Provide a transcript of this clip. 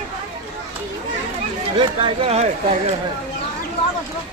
Tiger है, tiger है।